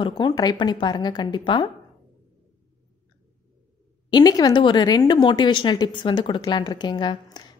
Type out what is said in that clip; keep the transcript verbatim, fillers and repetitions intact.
இருக்கும். ட்ரை பண்ணி பாருங்கள் கண்டிப்பாக. இன்றைக்கி வந்து ஒரு ரெண்டு மோட்டிவேஷ்னல் டிப்ஸ் வந்து கொடுக்கலான் இருக்கேங்க.